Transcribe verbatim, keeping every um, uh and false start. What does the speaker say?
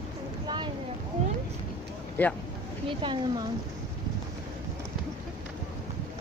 Ein kleiner Hund Ja. Mit einem Mann.